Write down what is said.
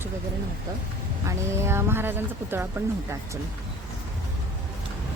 वगैरे नव्हतं आणि महाराजांचा पुतळा पण नव्हता ॲक्च्युली.